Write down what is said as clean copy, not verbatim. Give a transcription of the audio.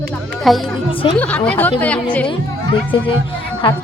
খাইয়ে দিচ্ছে, ও হাতে ধরে নেবে, দেখছে যে হাত।